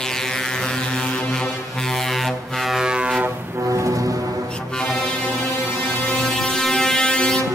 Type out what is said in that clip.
(no speech)